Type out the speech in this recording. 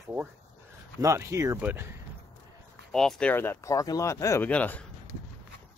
Before. Not here, but off there in that parking lot. Oh, we got a